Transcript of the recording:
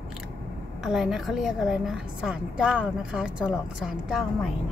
อะไรนะเขาเรียกอะไรนะศาลเจ้านะคะฉลองศาลเจ้าใหม่